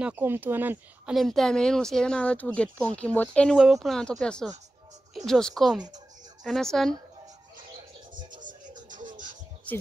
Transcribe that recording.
A come to and them time, you know, say you not to get pumpkin, but anywhere we plant up here, so it just come. You understand?